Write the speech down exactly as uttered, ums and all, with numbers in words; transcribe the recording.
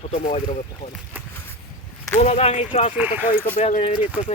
Потім Одірові приходить. Було на даний час у такої кобили рідко.